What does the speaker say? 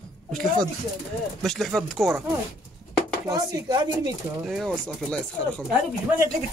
باش تلحفظ الذكورة. هذه الميكا. ايوا صافي، الله يسخر أخويا. هذوك الجمالات اللي.